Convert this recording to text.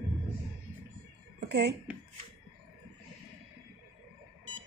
Okay.